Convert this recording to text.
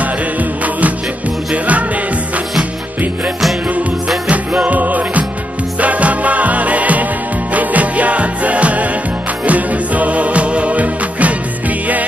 Râul ce curge la nesfârșit printre peluze de flori, strada mare prinde viață în zori. Când scrie.